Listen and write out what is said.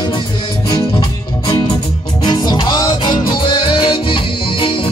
صفحات.